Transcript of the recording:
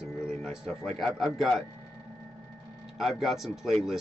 Some really nice stuff. Like I've got some playlists.